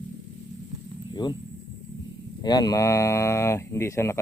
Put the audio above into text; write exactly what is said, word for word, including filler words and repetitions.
Yun. Ayan, ma hindi siya naka